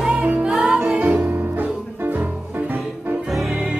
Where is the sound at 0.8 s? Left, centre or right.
Right.